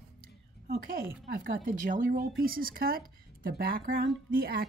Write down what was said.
Okay, I've got the Gelly Roll pieces cut, the background, the